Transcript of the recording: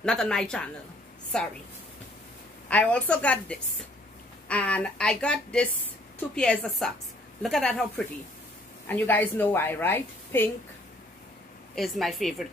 Not on my channel. Sorry. I also got this. And I got this two pairs of socks. Look at that, how pretty. And you guys know why, right? Pink is my favorite.